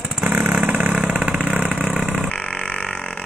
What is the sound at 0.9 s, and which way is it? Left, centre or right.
Vehicle, centre.